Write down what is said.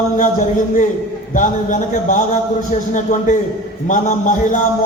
జరిగింది. దాని వెనక బాగా కృషి చేసినటువంటి మన మహిళా.